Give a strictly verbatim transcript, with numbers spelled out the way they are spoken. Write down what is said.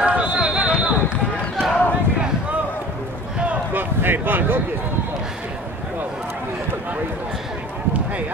Hey, Bun, go get it. Hey.